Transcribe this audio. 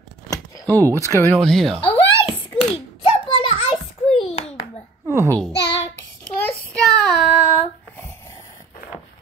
Oh, what's going on here? Oh, ice cream! Jump on the ice cream! Oh. Extra stuff.